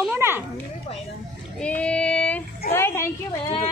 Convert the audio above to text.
आउनु न। ए, thank you भैया।